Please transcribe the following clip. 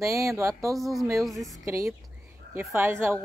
A todos os meus inscritos que faz